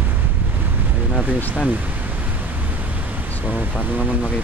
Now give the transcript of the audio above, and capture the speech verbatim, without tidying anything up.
Ayun natin yung stand. So para naman makita.